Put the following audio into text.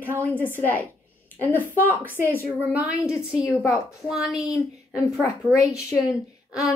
Calendar today. And the fox is a reminder to you about planning and preparation and